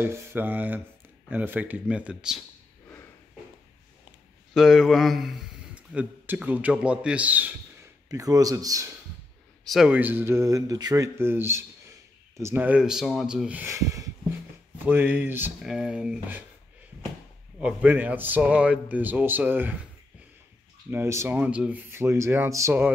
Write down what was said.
And effective methods. So a typical job like this, because it's so easy to treat, there's no signs of fleas, and I've been outside, there's also no signs of fleas outside.